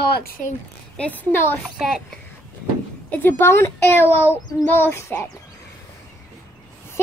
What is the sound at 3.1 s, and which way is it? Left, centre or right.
A child's voice, left.